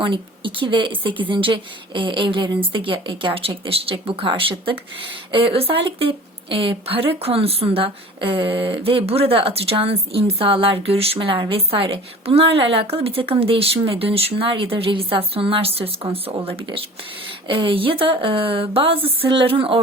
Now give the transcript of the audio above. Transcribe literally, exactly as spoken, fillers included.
on iki ve sekizinci evlerinizde gerçekleşecek bu karşıtlık. Özellikle para konusunda ve burada atacağınız imzalar, görüşmeler vesaire, bunlarla alakalı bir takım değişim ve dönüşümler ya da revizasyonlar söz konusu olabilir. Ya da bazı sırların